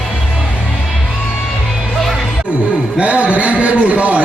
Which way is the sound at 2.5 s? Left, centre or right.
Right.